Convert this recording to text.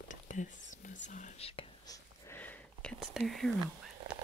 This massage because gets their hair all wet.